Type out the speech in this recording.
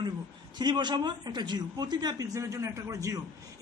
নিব, 3 বসাবো, একটা 0, প্রতিটা পিক্সেলের জন্য একটা করে 0।